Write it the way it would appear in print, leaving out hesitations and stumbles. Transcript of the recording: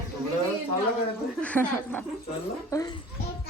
चालला का रे तू? चालला.